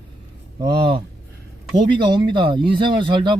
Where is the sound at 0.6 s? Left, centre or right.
Centre.